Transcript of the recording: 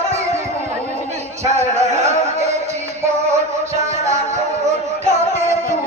তুমি ছাড়া, এ জীবন সারাক্ষণ কাঁদে।